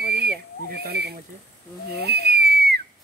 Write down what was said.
Podía. ¿Y qué tal y cómo che?